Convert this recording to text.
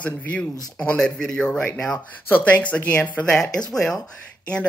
Views on that video right now. So thanks again for that as well. And